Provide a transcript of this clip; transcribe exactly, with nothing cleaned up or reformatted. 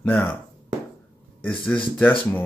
Now, is this decimal